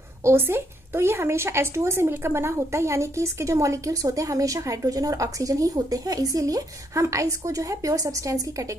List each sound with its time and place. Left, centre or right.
0.2 s a woman's voice: right